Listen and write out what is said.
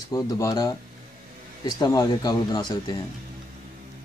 इसको दोबारा इस्तेमाल के काबिल बना सकते हैं।